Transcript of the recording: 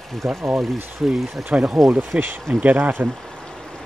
You've got all these trees. I'm trying to hold the fish and get at him.